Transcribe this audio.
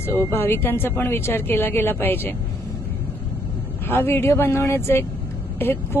So भाविकांचा पण विचार केला गेला पाहिजे. हा व्हिडिओ बनवण्याचं एक हे खूप.